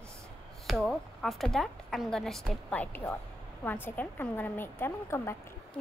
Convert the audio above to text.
So after that, I'm gonna step by you all. Once again, I'm gonna make them and come back.